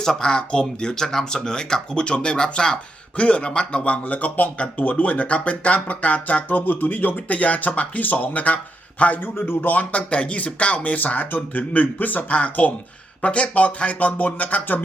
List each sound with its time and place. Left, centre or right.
0.0 s speech: centre; by 9.2 s left
9.2 s speech: left
9.9 s speech: left